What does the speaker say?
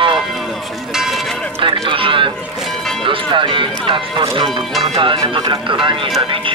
Tych, którzy zostali w tak sposób brutalny potraktowani i zabici.